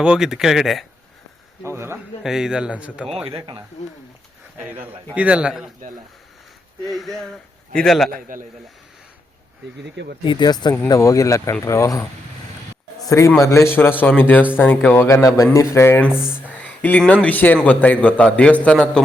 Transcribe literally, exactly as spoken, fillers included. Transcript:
ಹೋಗಿದ್ದು ಕೆಳಗಡೆ. ಹೌದಲ್ಲ? ಏ, ಇದಲ್ಲ ಅನ್ಸುತ್ತ. ಹ್ಞೂ, ಇದೆ ಕಣ. ಏ, ಇದಲ್ಲ. ಇದಲ್ಲ, ಇದಲ್ಲ. ಈ ದೇವಸ್ಥಾನದಿಂದ ಹೋಗಿಲ್ಲ ಕಣ್ರೋ. ಶ್ರೀ ಮರಳೇಶ್ವರ ಸ್ವಾಮಿ ದೇವಸ್ಥಾನಕ್ಕೆ ಹೋಗೋಣ ಬನ್ನಿ ಫ್ರೆಂಡ್ಸ್. ಇಲ್ಲಿ ಇನ್ನೊಂದು ವಿಷಯ ಏನು ಗೊತ್ತಾಯ್ತು ಗೊತ್ತಾ? ದೇವಸ್ಥಾನ.